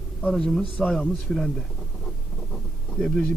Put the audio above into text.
Aracımız sağ ayağımız frende. Debriyajı.